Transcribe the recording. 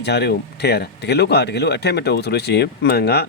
ကြားထဲကိုထည့်ရတာ။တကယ်လို့အထည့်မတော်ဘူးဆိုလို့ရှိရင်မှန်က